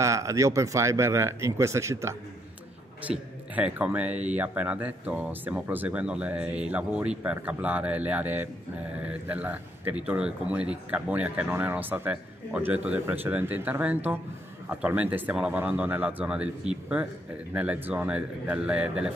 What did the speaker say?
Di Open Fiber in questa città. Sì, come hai appena detto, stiamo proseguendo i lavori per cablare le aree del territorio del comune di Carbonia che non erano state oggetto del precedente intervento. Attualmente stiamo lavorando nella zona del PIP, nelle zone delle